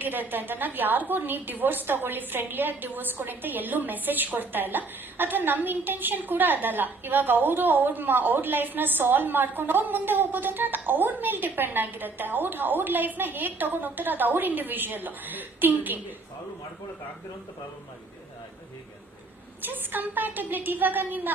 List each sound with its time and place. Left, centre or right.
0.0 s a woman's voice: right
19.6 s a woman's voice: right